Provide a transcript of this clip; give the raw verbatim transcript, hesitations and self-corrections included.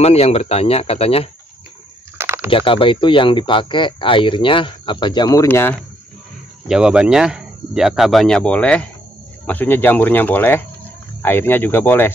Teman yang bertanya katanya jakaba itu yang dipakai airnya apa jamurnya? Jawabannya jakabanya boleh, maksudnya jamurnya boleh, airnya juga boleh.